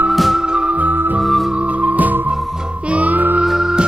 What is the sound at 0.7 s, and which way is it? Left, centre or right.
Music, right.